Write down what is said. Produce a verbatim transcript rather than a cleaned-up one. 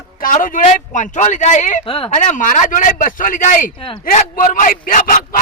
કાળુ જોડે પાંચસો લીધા હી હા. અને મારા જોડે બસો લીધા હી. હા. એક બોરમાં બે ભાગ.